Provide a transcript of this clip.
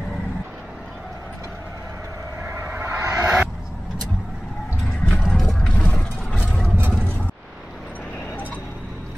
(no speech)